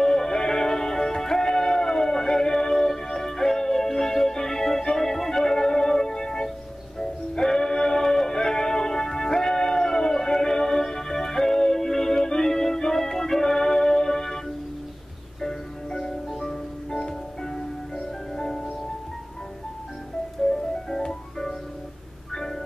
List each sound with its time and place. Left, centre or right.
0.0 s music: centre
15.4 s music: centre
20.4 s music: centre